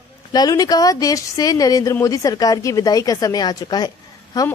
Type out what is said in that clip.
लालू ने कहा, देश से नरेंद्र मोदी सरकार की विदाई का समय आ चुका है। हम